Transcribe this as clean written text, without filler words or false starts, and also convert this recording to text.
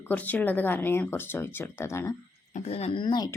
കുറച്ചുള്ളത് കാരണം ഞാൻ കുറച്ച് ഒഴിച്ചു കൊടുത്തതാണ്. അപ്പോൾ ഇത് നന്നായിട്ട്.